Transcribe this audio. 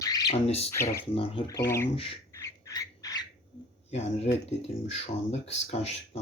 Annesi tarafından hırpalanmış. Yani reddedilmiş şu anda kıskançlıktan.